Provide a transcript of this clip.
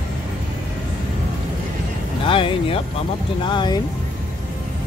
9, yep, I'm up to 9.